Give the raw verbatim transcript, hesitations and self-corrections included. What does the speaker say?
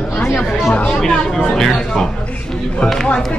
Here? Oh.